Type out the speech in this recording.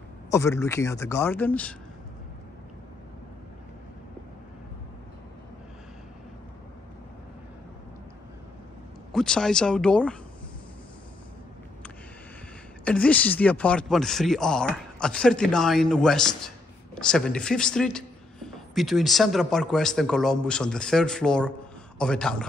Overlooking at the gardens. Good size outdoor. And this is the apartment 3R at 39 West 75th Street, between Central Park West and Columbus, on the third floor of a townhouse.